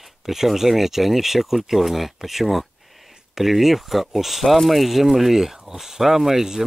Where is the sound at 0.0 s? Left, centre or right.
Centre.